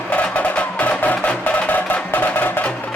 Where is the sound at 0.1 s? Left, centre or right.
Left.